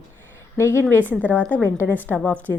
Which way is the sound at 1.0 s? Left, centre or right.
Right.